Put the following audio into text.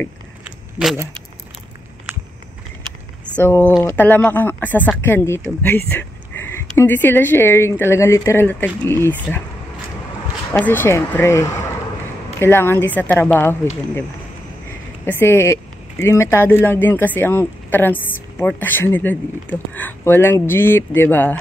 Diba? So, talamak ang sasakyan dito, guys. Hindi sila sharing talaga, literal na tag-iisa. Kasi syempre, kailangan din sa trabaho yun, di ba? Kasi, limitado lang din kasi ang transportasyon nila dito. Walang jeep, di ba?